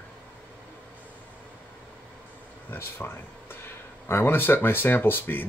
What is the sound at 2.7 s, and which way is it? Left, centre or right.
Speech, left.